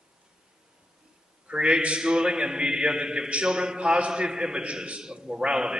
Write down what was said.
Create schooling and media that give children positive images of morality.